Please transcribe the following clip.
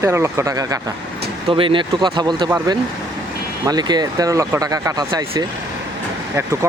13 লক্ষ টাকা কাটা। তবে এ নিয়ে একটু কথা বলতে পারবেন। মালিকে 13 লক্ষ টাকা কাটা চাইছে, একটু কম।